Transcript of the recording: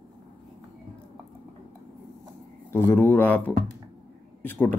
तो ज़रूर आप इसको।